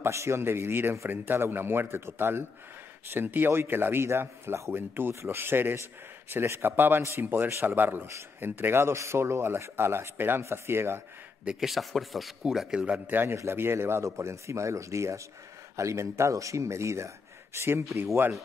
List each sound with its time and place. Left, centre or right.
0.0 s speech: right
11.6 s speech: centre
12.4 s speech: centre
13.0 s speech: right
17.6 s speech: right